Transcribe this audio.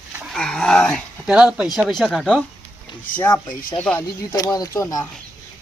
આય. પેલા પૈસા પૈસા કાઢો. પૈસા પૈસા તો આલી દીધું તમારે, ચો ના.